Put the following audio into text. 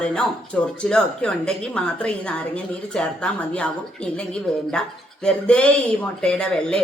ചൊറിച്ചിലോ ഒക്കെ ഉണ്ടെങ്കിൽ മാത്രം ഈ നാരങ്ങ നീര് ചേർത്താൽ മതിയാകും, ഇല്ലെങ്കിൽ വേണ്ട. വെറുതെ ഈ മുട്ടയുടെ വെള്ള.